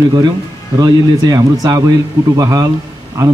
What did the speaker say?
गऱ्यौँ र यसले चाहिँ हाम्रो चाबैल, कुटुबहाल, आनन्द।